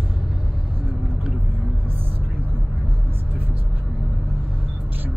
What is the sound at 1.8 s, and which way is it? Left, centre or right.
Vehicle, right.